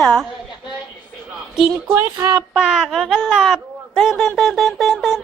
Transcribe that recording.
เหรอ กินกล้วยคาปากแล้วก็หลับตื่นตื่นตื่นตื่นตื่นตื่น